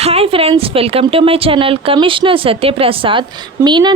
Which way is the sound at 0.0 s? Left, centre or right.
Right.